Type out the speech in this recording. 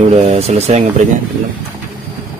Udah selesai ngeprintnya, teman-teman.